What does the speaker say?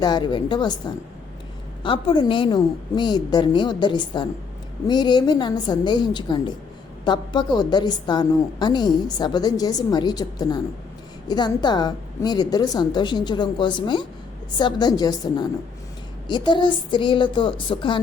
దారి వెంట వస్తాను. అప్పుడు నేను మీ ఇద్దరినీ ఉద్ధరిస్తాను. మీరేమీ నన్ను సందేహించకండి, తప్పక ఉద్ధరిస్తాను అని శపథం చేసి మరీ చెప్తున్నాను. ఇదంతా మీరిద్దరూ సంతోషించడం కోసమే శపథం చేస్తున్నాను. ఇతర స్త్రీలతో సుఖాన్ని